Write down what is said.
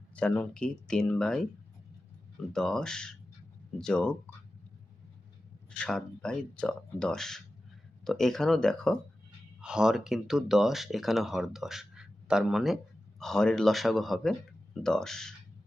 4 নং কি 3/10 যোগ 7/10। তো এখানেও দেখো হর কিন্তু 10, এখানে হর 10, তার মানে হরের লসাগু হবে 10।